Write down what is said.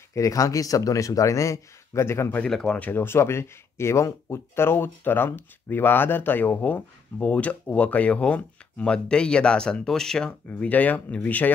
કે રેખાંકિત શબ્દોને સુધારીને ગદ્યખંડ ફરીથી લખવાનો છે. તો શું આપ્યું છે? એવં ઉત્તરોત્તરમ વિવાદતયો ભોજ ઉવકયો મધ્યે યદા સંતોષ્ય વિષય.